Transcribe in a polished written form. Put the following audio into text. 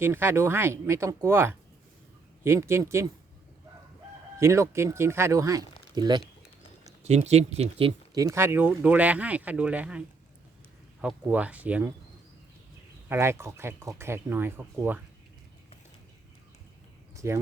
กินข้าดูให้ ไม่ต้องกลัว กินกินกิน กินลูกกินกินข้าดูให้ กินเลย กินกินกินกินกินข้าดูแลให้ข้าดูแลให้ เขากลัวเสียง อะไรขอกแขกขอกแขกหน่อยเขากลัว เสียง